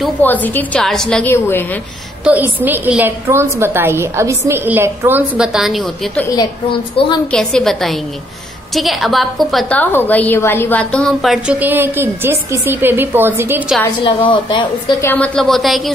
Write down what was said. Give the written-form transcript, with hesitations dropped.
2 positive charge लगे हुए हैं, तो इसमें इलेक्ट्रॉन्स बताइए। अब इसमें इलेक्ट्रॉन्स बतानी होती है तो इलेक्ट्रॉन्स को हम कैसे बताएंगे, ठीक है। अब आपको पता होगा ये वाली बात तो हम पढ़ चुके हैं कि जिस किसी पे भी पॉजिटिव चार्ज लगा होता है उसका क्या मतलब होता है कि